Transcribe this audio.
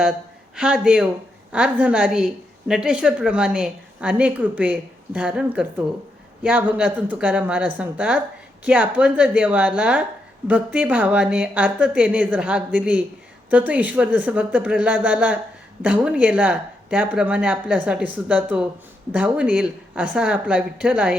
हा देव अर्धनारी नटेश्वरप्रमाणे अनेक रूपे धारण करतो. या अभंगातून तुकाराम महाराज सांगतात की आपण जर देवाला भक्तिभावाने आर्ततेने जर हाक दिली तर तो ईश्वर जसं भक्त प्रल्हादाला धावून गेला त्याप्रमाणे आपल्यासाठी सुद्धा तो धावून येईल, असा हा आपला विठ्ठल आहे.